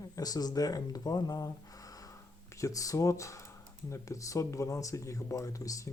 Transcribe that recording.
SSD M2 на 512 ГБ. Ось.